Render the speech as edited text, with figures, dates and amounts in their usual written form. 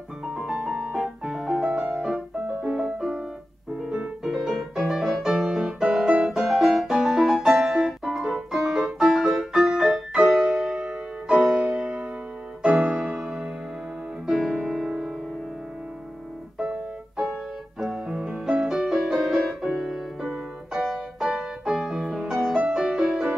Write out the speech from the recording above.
(no speech)